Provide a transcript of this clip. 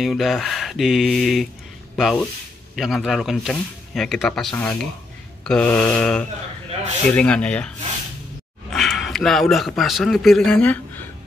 Ini udah dibaut, jangan terlalu kenceng ya, kita pasang lagi ke piringannya ya. Nah, udah kepasang ke piringannya.